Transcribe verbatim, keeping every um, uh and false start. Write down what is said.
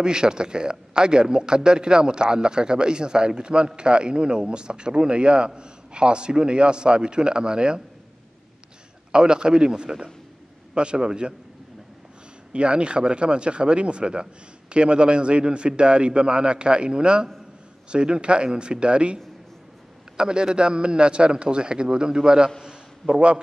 شرطەکەیە. ئەگەر مقدر کرا متعلقەکە بە اسم فاعل، گوتمان كائنون ومستقرون یا حاصلون یا ثابتون ئەمانەیە، ئەو لە قەبیلی مفردە. باشە بابجە، يعني خبر كمان شيء خبري مفردة. كيما دلين زيد في الدار بمعنى كائننا، زيد كائن في الدار. أما لێرەدا من ناچارم تەوزیحێکت بۆ بدەم دووبارە بڕوا.